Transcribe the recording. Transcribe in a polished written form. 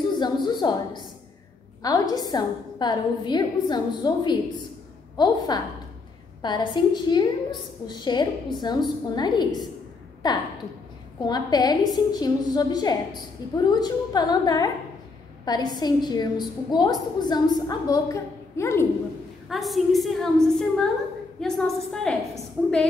Usamos os olhos. Audição, para ouvir, usamos os ouvidos. Olfato, para sentirmos o cheiro, usamos o nariz. Tato, com a pele sentimos os objetos. E por último, paladar, para sentirmos o gosto, usamos a boca e a língua. Assim encerramos a semana e as nossas tarefas. Um beijo.